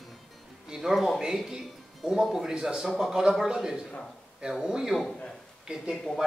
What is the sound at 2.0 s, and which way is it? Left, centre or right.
A man's voice, centre.